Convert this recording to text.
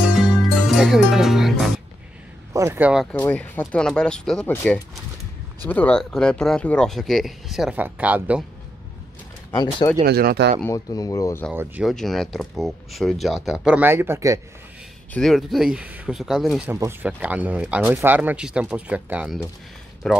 Eccomi qua, farmer. Porca vacca, voi, ho fatto una bella sudata perché sapete qual è il problema più grosso? Che sera fa caldo, anche se oggi è una giornata molto nuvolosa, oggi non è troppo soleggiata, però meglio perché se devo tutto questo caldo mi sta un po' sfiaccando, a noi farmer ci sta un po' sfiaccando, però.